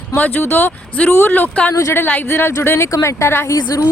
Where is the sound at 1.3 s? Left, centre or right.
Left.